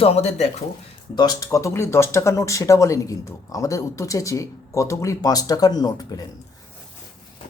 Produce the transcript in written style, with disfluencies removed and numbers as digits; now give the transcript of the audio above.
তো আমাদের দেখো কতগুলি 10 টাকার নোট সেটা বলেনি, কিন্তু আমাদের উত্তর চেয়েছে কতগুলি 5 টাকার নোট পেলেন।